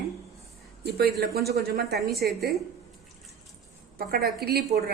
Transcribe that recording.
இப்போ இதில் கொஞ்சம் கொஞ்சமாக தண்ணி சேர்த்து பக்கோடா கிள்ளி போடுற.